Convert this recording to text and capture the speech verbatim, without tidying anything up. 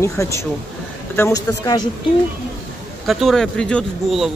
Не хочу. Потому что скажут ту, которая придет в голову.